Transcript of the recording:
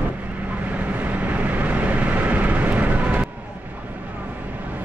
(no speech)